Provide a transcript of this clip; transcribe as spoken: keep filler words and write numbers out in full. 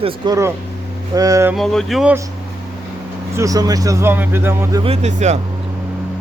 Скоро е, молодіж. Цю, що ми ще з вами підемо дивитися.